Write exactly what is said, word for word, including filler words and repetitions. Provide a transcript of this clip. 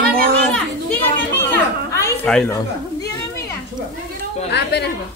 Dígame, amiga. Ahí no. Dígame, amiga. Ah, espérenme.